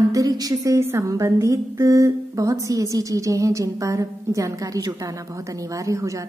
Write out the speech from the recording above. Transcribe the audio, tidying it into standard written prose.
अंतरिक्ष से संबंधित बहुत सी ऐसी चीज़ें हैं जिन पर जानकारी जुटाना बहुत अनिवार्य हो जाता।